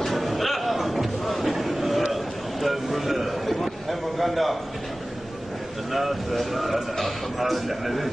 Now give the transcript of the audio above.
طيب نقول الناس هذا اللي إحنا فيه.